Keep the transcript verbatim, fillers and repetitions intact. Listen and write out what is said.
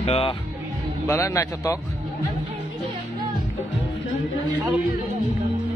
Belai naithotok.